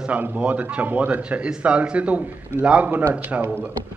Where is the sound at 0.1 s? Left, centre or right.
Centre.